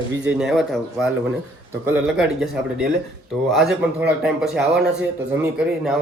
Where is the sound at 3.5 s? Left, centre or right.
Centre.